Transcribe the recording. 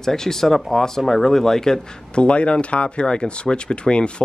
It's actually set up awesome. I really like it. The light on top here, I can switch between full